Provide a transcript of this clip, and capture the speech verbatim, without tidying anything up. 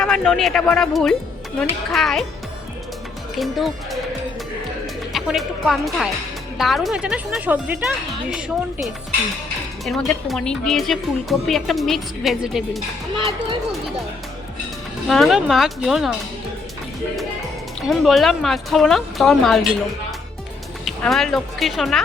আমার ননি এটা বড় ভুল, ননি খায় কিন্তু এখন একটু কম খায়। দারুণ হয়েছে না শোনা সবজিটা, ভীষণ টেস্টি। এর মধ্যে পনির দিয়েছে, ফুলকপি, একটা মিক্সড ভেজিটেবল। আমাকে মাছ দিও না, এখন বললাম মাছ খাবো না, তখন মাছ দিল আমার লক্ষ্মী সোনা।